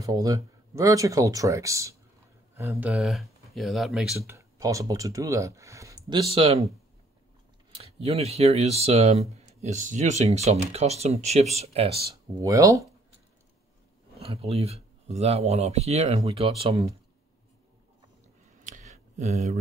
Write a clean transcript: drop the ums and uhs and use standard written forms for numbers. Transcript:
For the vertical tracks. And yeah, that makes it possible to do that. This unit here is using some custom chips as well. I believe that one up here, and we got some